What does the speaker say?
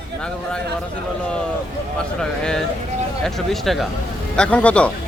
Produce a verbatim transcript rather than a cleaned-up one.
নাগরপুর আগে ভাড়া ছিল হলো পাঁচশো টাকা, একশো বিশ টাকা। এখন কত?